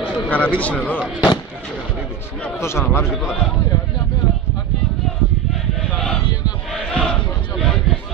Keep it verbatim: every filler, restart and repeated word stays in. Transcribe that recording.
Καραβίδης είναι εδώ. Καραβίδης. Αυτός αναλάβει τίποτα.